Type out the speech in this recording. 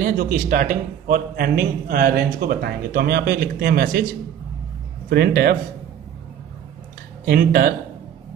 हैं जो कि स्टार्टिंग और एंडिंग रेंज को बताएंगे। तो हम यहाँ पे लिखते हैं message printf inter।